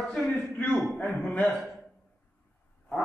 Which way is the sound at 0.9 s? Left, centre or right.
Left.